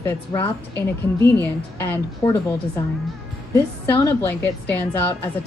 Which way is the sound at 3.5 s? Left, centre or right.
Centre.